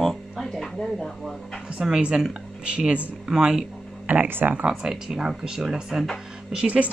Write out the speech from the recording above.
I don't know that one. For some reason, she is my Alexa. I can't say it too loud because she'll listen. But she's listening.